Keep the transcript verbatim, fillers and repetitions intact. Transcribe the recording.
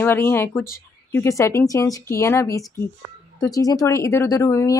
वाली हैं कुछ, क्योंकि सेटिंग चेंज की है ना बीच की, तो चीज़ें थोड़ी इधर उधर हुई हुई हैं।